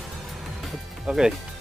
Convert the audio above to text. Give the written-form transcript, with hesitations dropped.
Okay.